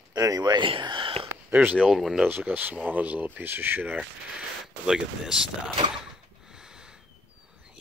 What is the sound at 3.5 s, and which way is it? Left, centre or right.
Speech, right.